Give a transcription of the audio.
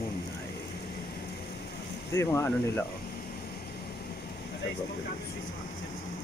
Munay. Ito yung mga ano nila, oh. Sa Baguio.